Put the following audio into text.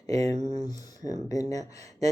പിന്നെ ഞാൻ.